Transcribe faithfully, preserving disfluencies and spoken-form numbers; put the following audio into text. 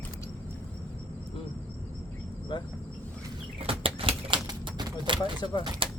Hmm. Diba? O, ito pa, isa pa.